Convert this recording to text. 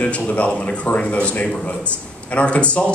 Residential development occurring in those neighborhoods. And our consultant